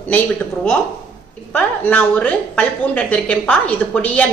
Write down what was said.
நெய் விட்டுக்குருவோம். இப்போ நான் ஒரு பல் பூண்டு எடுத்திருக்கேன்ப்பா. இது பொடியாக